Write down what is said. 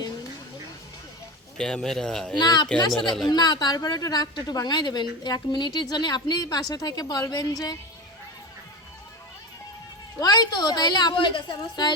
Camera. না, আপনার সাথে না, তারপরে একটু রাগটা একটু ভাঙাই দেবেন 1 মিনিটের জন্য। আপনি পাশে থেকে বলবেন যে ওই তো, তাইলে আপনি।